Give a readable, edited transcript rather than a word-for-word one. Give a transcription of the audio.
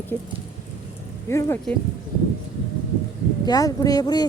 Bakayım. Yürü bakayım. Gel buraya, buraya.